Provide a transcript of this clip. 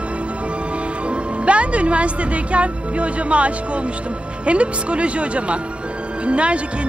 Ben de üniversitedeyken bir hocama aşık olmuştum. Hem de psikoloji hocama. Günlerce kendi